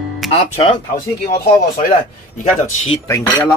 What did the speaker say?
臘腸頭先見我拖個水咧，而家就切定佢一粒。